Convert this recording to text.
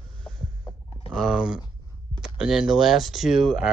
And then the last two